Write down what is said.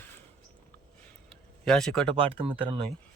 हे असे कट पाडतं मित्रांनो हे.